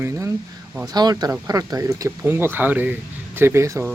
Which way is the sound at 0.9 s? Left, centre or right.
Right.